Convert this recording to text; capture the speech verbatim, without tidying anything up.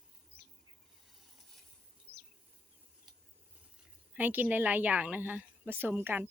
ให้กินหลายๆอย่างนะคะ ผสมกัน